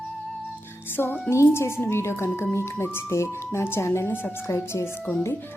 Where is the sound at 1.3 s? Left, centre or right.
Left.